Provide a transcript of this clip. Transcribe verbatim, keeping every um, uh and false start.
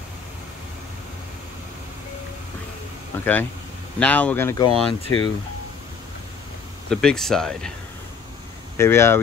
Okay, now we're gonna go on to the big side. Here we are.